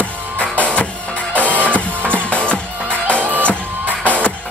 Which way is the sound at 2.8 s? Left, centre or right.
Right.